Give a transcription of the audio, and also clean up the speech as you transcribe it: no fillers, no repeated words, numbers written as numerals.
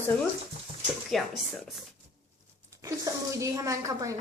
Çok yanlışsınız. Lütfen bu videoyu hemen kapayın.